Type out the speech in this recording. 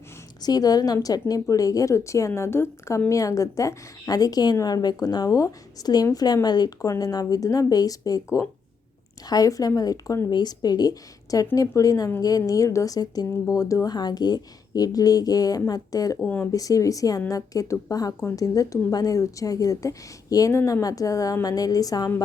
ಸೀದೋದ್ರೆ ನಮ್ಮ ಚಟ್ನಿ ಪುಡಿಗೆ ರುಚಿ ಅನ್ನೋದು ಕಮ್ಮಿ ಆಗುತ್ತೆ. ಅದಕ್ಕೆ ಏನು ಮಾಡಬೇಕು, ನಾವು ಸ್ಲಿಮ್ ಫ್ಲೇಮಲ್ಲಿ ಇಟ್ಕೊಂಡು ನಾವು ಇದನ್ನು ಬೇಯಿಸಬೇಕು. ಹೈ ಫ್ಲೇಮಲ್ಲಿ ಇಟ್ಕೊಂಡು ಬೇಯಿಸಬೇಡಿ. ಚಟ್ನಿ ಪುಡಿ ನಮಗೆ ನೀರು ದೋಸೆಗೆ ತಿನ್ಬೋದು, ಹಾಗೆ ಇಡ್ಲಿಗೆ ಮತ್ತು ಬಿಸಿ ಬಿಸಿ ಅನ್ನಕ್ಕೆ ತುಪ್ಪ ಹಾಕ್ಕೊಂಡು ತಿಂದರೆ ತುಂಬಾ ರುಚಿಯಾಗಿರುತ್ತೆ. ಏನು ನಮ್ಮ ಹತ್ರ ಮನೇಲಿ ಸಾಂಬಾರು.